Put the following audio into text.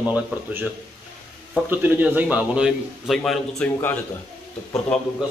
Ale protože fakt to ty lidi nezajímá, ono jim zajímá jenom to, co jim ukážete. Tak proto vám to ukazuju.